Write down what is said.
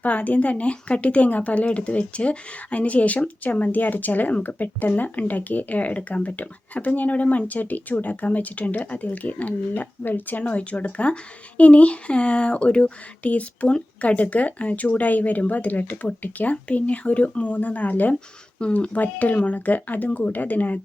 അപ്പോൾ ആദ്യം തന്നെ കട്ടി തേങ്ങാപ്പാൽ എടുത്ത് വെച്ച് അതിന് ശേഷം ചമ്മന്തി അരച്ചാൽ നമുക്ക് പെട്ടെന്ന് ഉണ്ടാക്കി എടുക്കാൻ പറ്റും. അപ്പം ഞാനിവിടെ മൺചട്ടി ചൂടാക്കാൻ വെച്ചിട്ടുണ്ട്. അതിലേക്ക് നല്ല വെളിച്ചെണ്ണ ഒഴിച്ചു കൊടുക്കുക. ഇനി ഒരു ടീസ്പൂൺ കടുക് ചൂടായി വരുമ്പോൾ അതിലിട്ട് പൊട്ടിക്കുക. പിന്നെ ഒരു 3-4 വറ്റൽ മുളക് അതും കൂടെ അതിനകത്ത്.